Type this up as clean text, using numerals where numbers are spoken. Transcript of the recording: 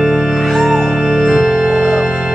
(no speech)